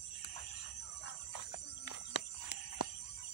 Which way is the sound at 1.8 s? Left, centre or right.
Left.